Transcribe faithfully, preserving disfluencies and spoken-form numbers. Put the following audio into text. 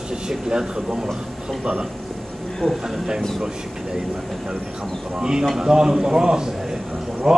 الشكل أدخل بمرخ خلطة لا. أنا قايم روش شكله مثلا ثلاثة خمس. ينقضان طراسة.